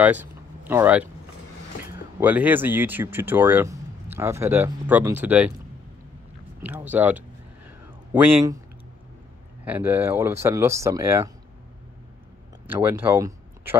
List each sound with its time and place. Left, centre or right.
0.0 s speech: centre
2.1 s speech: centre
6.6 s speech: centre
7.8 s a sound: centre
9.7 s speech: centre
12.6 s speech: centre